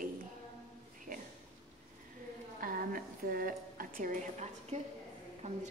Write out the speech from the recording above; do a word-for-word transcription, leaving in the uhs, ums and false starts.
Here. Um, the arteria hepatica comes